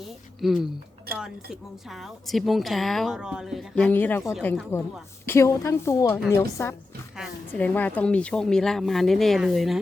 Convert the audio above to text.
อืม ตอน 10โมงเช้า 10โมงเช้า แต่งตัวรอเลยนะคะ อย่างนี้เราก็แต่งตัว เขียวทั้งตัวเหนียวซับ ค่ะ แสดงว่าต้องมีโชคมีลาภมาแน่ๆเลยนะ